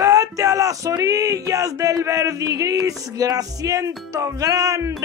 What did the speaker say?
Vete a las orillas del verdigris, grasiento gran